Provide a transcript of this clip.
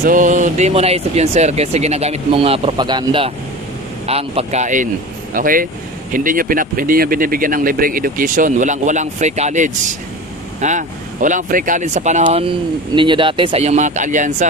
So, di mo naisip yun, sir, kasi ginagamit mong propaganda ang pagkain. Okay? Hindi nyo binibigyan ng libreng education. Walang free college. Ha? Walang free college sa panahon ninyo dati sa inyong mga kaalyansa.